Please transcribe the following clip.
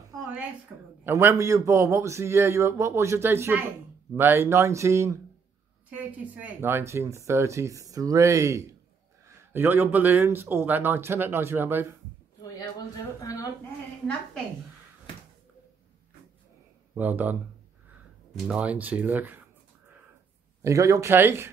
Oh, that's good. And when were you born? What was the year you were, what was your date of your May. May 19? 33. 1933. You got your balloons, all that. Nine, turn that 90 round, babe. Oh yeah, we'll do it. Hang on. Lovely. Well done. 90, look. And you got your cake.